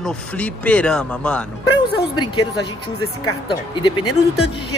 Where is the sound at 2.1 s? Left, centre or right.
Centre.